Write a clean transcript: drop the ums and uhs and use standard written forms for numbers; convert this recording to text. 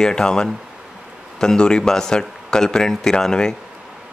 58, tandoori 62, कल print 93।